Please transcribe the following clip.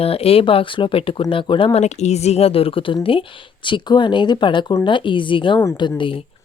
ఏ బాక్స్లో పెట్టుకున్నా కూడా మనకి ఈజీగా దొరుకుతుంది. చిక్కు అనేది పడకుండా ఈజీగా ఉంటుంది.